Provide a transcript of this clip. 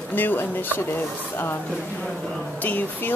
New initiatives. Do you feel